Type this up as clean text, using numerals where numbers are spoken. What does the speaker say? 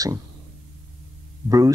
Bruce.